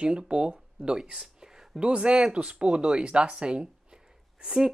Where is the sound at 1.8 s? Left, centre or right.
Right.